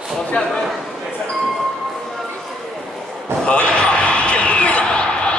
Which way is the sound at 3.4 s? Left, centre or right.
Left.